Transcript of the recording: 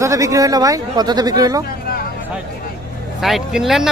কততে বিক্রি হলো ভাই? কততে বিক্রি হলো? 60। কিনলেন না?